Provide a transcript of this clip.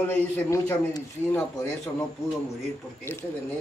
Le hice mucha medicina, por eso no pudo morir, porque ese veneno.